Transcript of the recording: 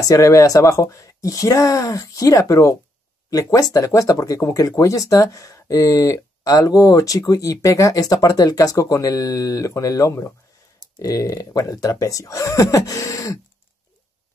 Hacia arriba y hacia abajo. Y gira, gira, pero le cuesta, le cuesta, porque como que el cuello está algo chico y pega esta parte del casco con el hombro. Bueno, el trapecio.